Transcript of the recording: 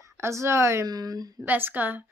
Og så vasker.